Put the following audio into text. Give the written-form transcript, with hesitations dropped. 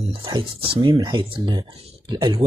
حيث التصميم، من حيث الألوان.